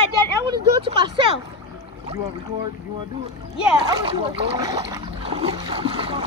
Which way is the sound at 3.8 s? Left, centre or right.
Centre.